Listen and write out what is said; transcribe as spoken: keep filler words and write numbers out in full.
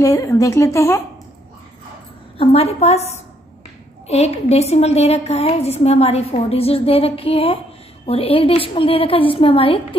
देख लेते हैं। हमारे पास एक डेसिमल दे रखा है जिसमें हमारी फोर डिजिट दे रखी है और एक डेसिमल दे रखा है जिसमें हमारी।